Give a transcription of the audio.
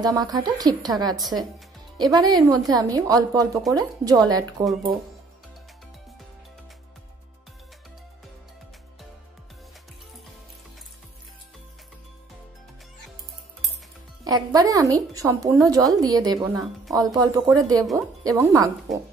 ময়দা মাখাটা ঠিকঠাক আছে। এবারে এর মধ্যে আমি অল্প অল্প করে জল অ্যাড করব। একবারে আমি সম্পূর্ণ জল দিয়ে দেব না, অল্প অল্প করে দেব এবং মাখবো।